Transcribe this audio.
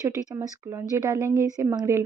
छोटी चम्मच कलौंजी डालेंगे। इसे मंगरेल।